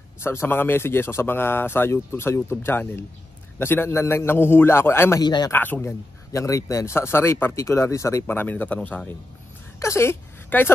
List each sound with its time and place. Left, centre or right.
0.2 s speech: left
5.2 s speech: left
5.5 s speech: left
5.8 s speech: left
8.3 s speech: left
9.8 s a sound: left